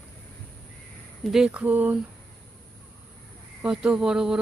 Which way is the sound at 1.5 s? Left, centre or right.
Centre.